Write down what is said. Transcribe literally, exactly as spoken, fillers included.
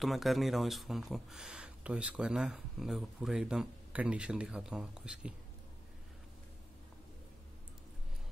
तो मैं कर नहीं रहा हूँ इस फ़ोन को, तो इसको है ना देखो पूरा एकदम कंडीशन दिखाता हूँ आपको इसकी।